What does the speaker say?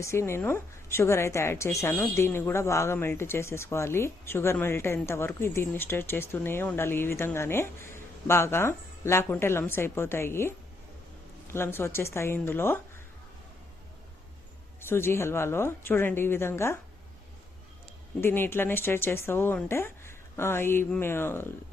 నేను షుగర్ అయితే యాడ్ చేశాను. దీన్ని కూడా బాగా మెల్ట్ చేసేసుకోవాలి. షుగర్ మెల్ట్ అయ్యేంత వరకు దీన్ని స్టర్ చేస్తూనే ఉండాలి ఈ విధంగానే బాగా, లేకుంటే లమ్స్ అయిపోతాయి, లమ్స్ వచ్చేస్తాయి ఇందులో సూజీ హల్వాలో. చూడండి, ఈ విధంగా దీన్ని ఇట్లానే స్టర్ చేస్తూ ఉంటే ఈ